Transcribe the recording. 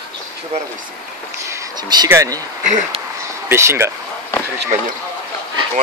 출발하고 있습니다. 지금 시간이 몇 시인가요? 잠시만요.